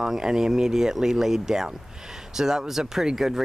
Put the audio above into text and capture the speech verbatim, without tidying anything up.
And he immediately laid down. So that was a pretty good